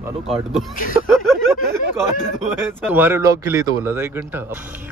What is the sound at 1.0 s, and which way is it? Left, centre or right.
Speech, centre.